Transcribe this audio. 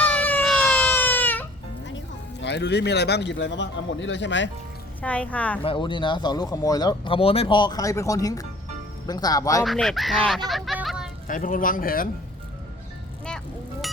อันนี้ของ ไหนดูดิมีอะไรบ้างหยิบอะไรมาบ้างเอาหมดนี้เลยใช่ไหม ใช่ค่ะ แม่อูนี่นะสอนลูกขโมยแล้วขโมยไม่พอใครเป็นคนทิ้งแมงสาบไว้ ออมเล็ตค่ะ แม่อูเป็นคน ใครเป็นคนวางแผน แม่อู